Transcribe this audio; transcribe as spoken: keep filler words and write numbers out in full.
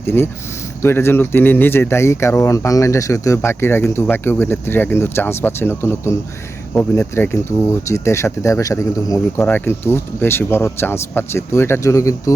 তিনি। তো এটার জন্য তিনি নিজেই দায়ী, কারণ বাংলা ইন্ডাস্ট্রিতে বাকিরা কিন্তু বাকি অভিনেত্রীরা কিন্তু চান্স পাচ্ছে, নতুন নতুন অভিনেত্রীরা কিন্তু জিতের সাথে দেবের সাথে কিন্তু মুভি করা কিন্তু বেশি বড় চান্স পাচ্ছে। তো এটার জন্য কিন্তু।